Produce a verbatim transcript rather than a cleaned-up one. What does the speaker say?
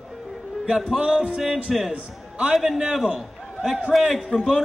We got Paul Sanchez, Ivan Neville, and Craig from Boner.